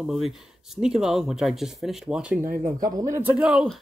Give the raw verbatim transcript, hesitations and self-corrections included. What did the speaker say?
Movie Sneakabo, which I just finished watching not even a couple of minutes ago.